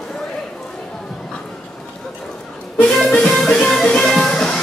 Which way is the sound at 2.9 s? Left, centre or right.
Centre.